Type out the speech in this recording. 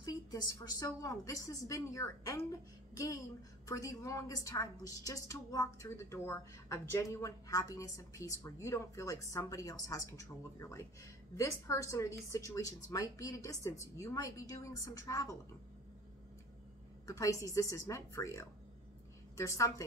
Complete this for so long. This has been your end game for the longest time, was just to walk through the door of genuine happiness and peace where you don't feel like somebody else has control of your life. This person or these situations might be at a distance. You might be doing some traveling. But Pisces, this is meant for you. There's something.